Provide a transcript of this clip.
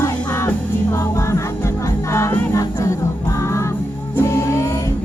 ที่บอกว่าหักกันมันตายรักเธอเท่าฟ้า จริง.